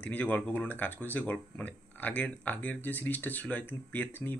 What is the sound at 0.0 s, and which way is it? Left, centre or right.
Speech, left.